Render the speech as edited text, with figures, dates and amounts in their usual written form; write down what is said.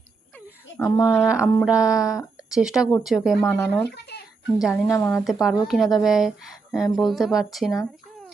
আমরা চেষ্টা করছি ওকে মানানোর, জানি না মানাতে পারবো কি না, তবে বলতে পারছি না।